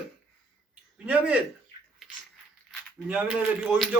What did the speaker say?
Bünyamin. Bünyamin'e de bir oyuncak.